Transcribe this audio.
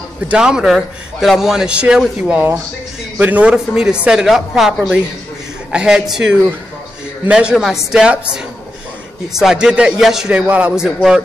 Pedometer that I want to share with you all, but in order for me to set it up properly, I had to measure my steps. So I did that yesterday while I was at work.